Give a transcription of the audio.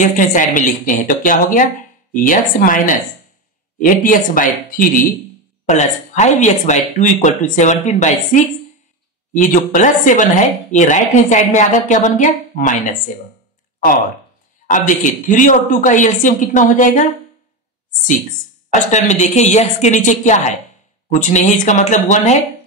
Left hand side में लिखते हैं तो क्या हो गया, x minus 8x by 3 plus 5x by 2 equal to 17 by 6। ये जो प्लस 7 है ये right hand side में आकर क्या बन गया, माइनस 7। और अब देखिए 3 और 2 का एलसीएम कितना हो जाएगा, 6। फर्स्ट टर्म में देखिए x के नीचे क्या है, कुछ नहीं, इसका मतलब 1 है।